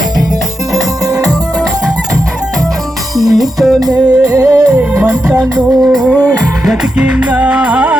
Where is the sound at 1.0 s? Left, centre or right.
Right.